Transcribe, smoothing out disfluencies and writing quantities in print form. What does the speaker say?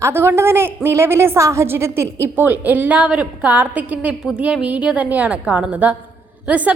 അതുകൊണ്ട് തന്നെ നിലവിലെ സാഹചര്യത്തിൽ ഇപ്പോൾ എല്ലാവരും കാർത്തിക്കിന്റെ പുതിയ വീഡിയോ തന്നെയാണ് കാണുന്നത്.